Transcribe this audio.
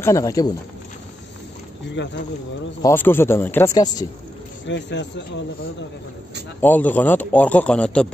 Qanaqa aka buni? Yurgan tablo bor o'zi. Hozir ko'rsataman. Kraskasichi? Kraskasi oldi qanot, orqa qanot. Oldi qanot, orqa qanotda.